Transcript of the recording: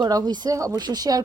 করা হয়েছে, অবশ্য শেয়ার।